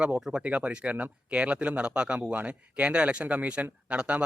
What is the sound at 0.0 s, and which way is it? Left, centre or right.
Speech, centre.